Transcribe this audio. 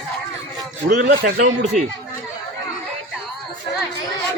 ಹುಡುಗರನ್ನ ತಗೊಂಡ್ಬಿಡಿಸಿ.